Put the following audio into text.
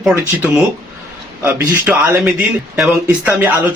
পরিচিত মুখ, বিশিষ্ট আলেমে দ্বীন এবং ইসলামী।